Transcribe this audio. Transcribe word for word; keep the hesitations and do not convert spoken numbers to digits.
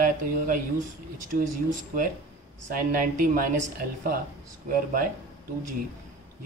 है तो ये होगा u H two is u square sine ninety minus alpha square by two g.